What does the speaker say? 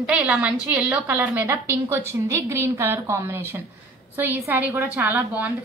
అంటే ఇలా మంచి ఎల్లో కలర్ మీద పింక్ వచ్చింది, green colour combination. So ఈ శారీ కూడా చాలా బాగుంది.